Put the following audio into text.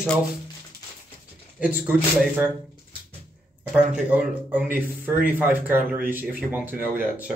It's good flavor. Apparently only 35 calories if you want to know that. So.